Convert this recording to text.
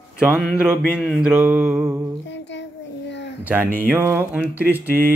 চন্দ্রবিন্দ্র জানিও 29টি।